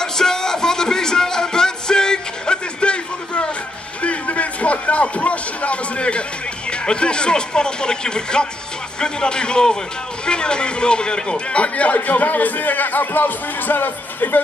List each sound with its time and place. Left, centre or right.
0.0 s music: centre
4.0 s a sound: left
6.7 s a man's voice: left